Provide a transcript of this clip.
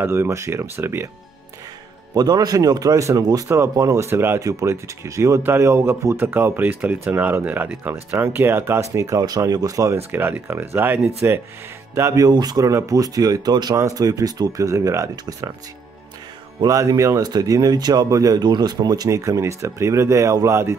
Gradovima širom Srbije. Po donošenju oktroisanog ustava ponovo se vratio u politički život, ali ovoga puta kao pristalica Narodne radikalne stranke, a kasnije kao član Jugoslovenske radikalne zajednice, da bi uskoro napustio i to članstvo i pristupio Zemljoradničkoj stranci. U vladi Milana Stojadinovića obavljao je dužnost pomoćnika ministra privrede, a u vladi